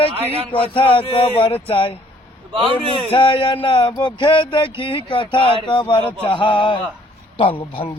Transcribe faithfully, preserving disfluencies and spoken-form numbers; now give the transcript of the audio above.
দেখি কথা কবার চাই, ওরে মিছায়া না মুখে দেখি কথা কবার চায়, টং ভাঙ্গি।